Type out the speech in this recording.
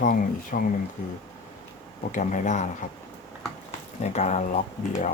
ช่องอีกช่องหนึ่งคือ โปรแกรม Hydra นะครับ ในการ unlock BL.